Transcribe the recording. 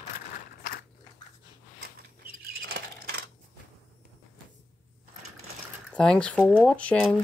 Thanks for watching.